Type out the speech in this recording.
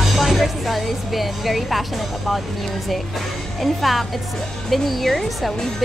Converse has always been very passionate about music. In fact, it's been years we've